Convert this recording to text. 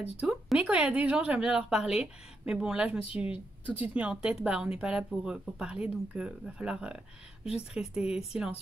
Du tout. Mais quand il y a des gens, j'aime bien leur parler. Mais bon, là, je me suis tout de suite mis en tête, bah on n'est pas là pour parler, donc va falloir juste rester silencieux.